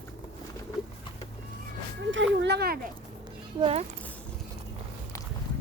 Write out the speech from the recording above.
우리 다시 올라가야 돼. 왜?